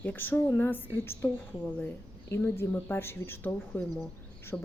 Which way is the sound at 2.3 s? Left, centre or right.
Left.